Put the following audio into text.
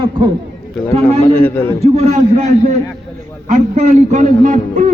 যুবরাজরা আসবে আব্দুল আলী কলেজ মাঠ।